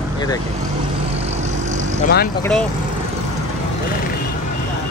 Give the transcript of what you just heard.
ये देखें, सामान पकड़ो।